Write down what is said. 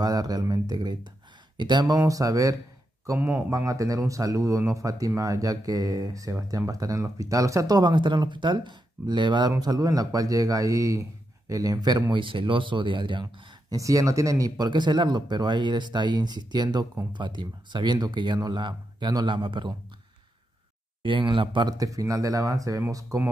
Realmente Greta. Y también vamos a ver cómo van a tener un saludo, ¿no, Fátima? Ya que Sebastián va a estar en el hospital. O sea, todos van a estar en el hospital. Le va a dar un saludo en la cual llega ahí el enfermo y celoso de Adrián. En sí ya no tiene ni por qué celarlo, pero ahí está ahí insistiendo con Fátima, sabiendo que ya no la ama, perdón. Bien, en la parte final del avance vemos cómo